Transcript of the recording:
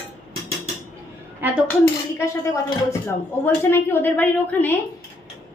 এতক্ষণ মল্লিকার সাথে কথা বলছিলাম, ও বলছে নাকি ওদের বাড়ির ওখানে।